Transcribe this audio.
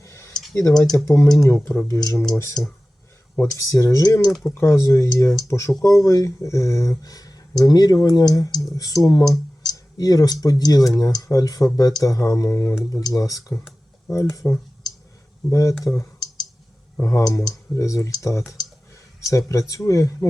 І давайте по меню пробіжимося. От всі режими показує, є пошуковий, вимірювання, сума і розподілення альфа, бета, гамма. От, будь ласка. Альфа, бета, гамма. Результат. Все працює. Ну,